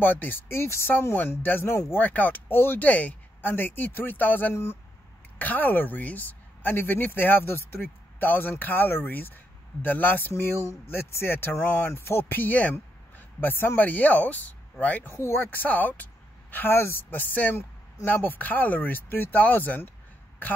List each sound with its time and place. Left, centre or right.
0.0 s speech: left
15.1 s speech: left